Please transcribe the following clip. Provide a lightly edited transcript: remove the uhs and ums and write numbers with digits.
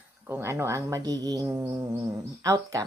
Kung ano ang magiging outcome.